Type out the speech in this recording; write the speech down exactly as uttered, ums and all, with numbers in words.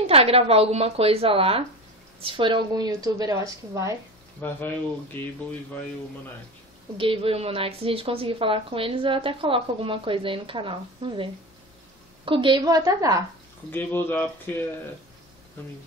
Tentar gravar alguma coisa lá. Se for algum youtuber, eu acho que vai. Vai, vai o Gable e vai o Monark. O Gable e o Monark. Se a gente conseguir falar com eles, eu até coloco alguma coisa aí no canal. Vamos ver. Com o Gable até dá. Com o Gable dá porque é amigo.